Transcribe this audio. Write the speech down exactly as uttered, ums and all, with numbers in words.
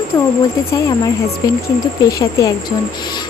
তো বলতে চাই, আমার হাজব্যান্ড কিন্তু পেশাতে একজন।